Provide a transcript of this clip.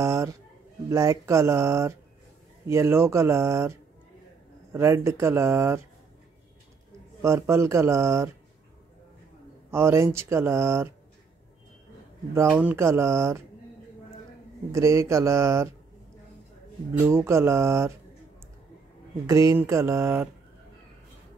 Black color, yellow color, red color, purple color, orange color, brown color, grey color, blue color, green color.